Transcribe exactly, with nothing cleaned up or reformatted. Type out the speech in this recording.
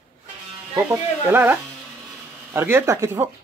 Koko elaa elaa. Argeetta kitifoo.